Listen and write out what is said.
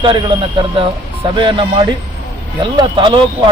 ಅಧಿಕಾರಿಗಳನ್ನು ಕರೆದ ಸಭೆಯನ್ನು ಮಾಡಿ ಎಲ್ಲ ತಾಲೂಕು.